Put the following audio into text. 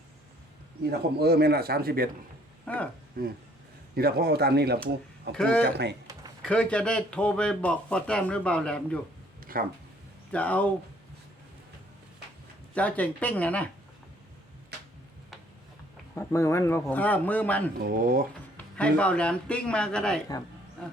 มีนาคม เออ แม่นละ 31 เออ นี่ละพ่อเอาตามนี้ละปู่ เอาปู่จับให้ เคยจะได้โทรไปบอกพ่อแต้มหรือบ่าวแหลมอยู่ ครับ จะเอาเจ๋งเป้งอะนะ ฮอดมื้อมันบ่ผม เออ มื้อมัน โอ้ ให้บ่าวแหลมติ้งมาก็ได้ ครับ